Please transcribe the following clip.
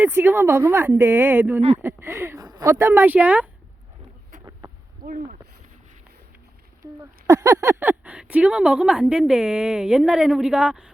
지금은 먹으면 안 돼, 눈. 어떤 맛이야? 물맛. 지금은 먹으면 안 된대. 옛날에는 우리가.